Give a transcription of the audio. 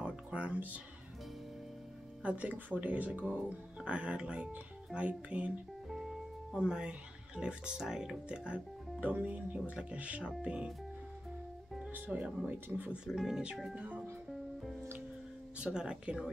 Cramps. I think 4 days ago I had like light pain on my left side of the abdomen. It was like a sharp pain. So I'm waiting for 3 minutes right now so that I can.